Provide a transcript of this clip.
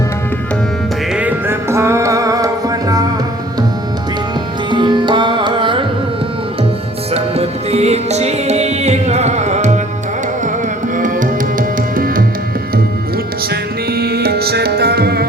भेदभावना भिंती पाडू, समतेची गाथा गाऊ. उच्च नीचता.